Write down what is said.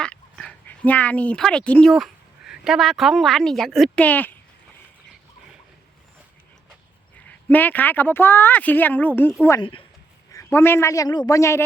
หญ้านี่พอได้กินอยู่ แต่ว่าของหวานนี่อยากอึดแน่ แม่ขายก็บ่พอสิเลี้ยงลูกอ้วน บ่แม่นว่าเลี้ยงลูกบ่ใหญ่เด้